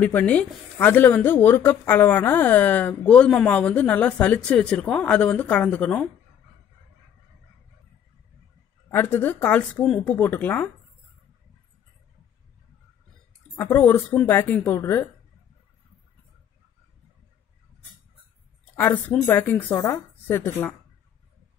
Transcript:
பண்ணி அதில் வந்து 1 கப் அளவான கோதுமை மாவு வந்து நல்லா சலிச்சு வச்சுருக்கோம். அதை வந்து கலந்துக்கணும். அடுத்தது 1/4 ஸ்பூன் உப்பு போட்டுக்கலாம். அப்புறம் 1 spoon baking powder, அரை spoon baking soda சேர்த்துக்கலாம்.